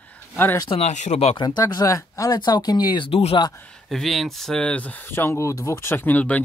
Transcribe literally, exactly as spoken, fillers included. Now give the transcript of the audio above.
a reszta na śrubokręt. Także, ale całkiem nie jest duża, więc w ciągu dwóch, trzech minut będzie.